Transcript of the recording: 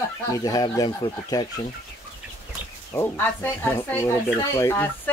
Need to have them for protection. Oh, a little bit of fighting.